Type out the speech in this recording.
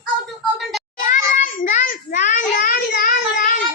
Run, run, run, run, run, run.